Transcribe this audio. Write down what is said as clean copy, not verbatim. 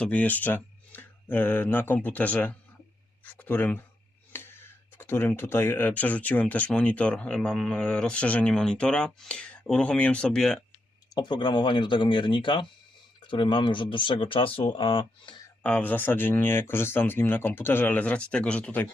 Sobie jeszcze na komputerze, w którym tutaj przerzuciłem też monitor, mam rozszerzenie monitora. Uruchomiłem sobie oprogramowanie do tego miernika, który mam już od dłuższego czasu, a w zasadzie nie korzystam z nim na komputerze, ale z racji tego, że tutaj